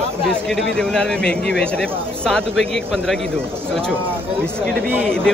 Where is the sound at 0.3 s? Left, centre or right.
Centre.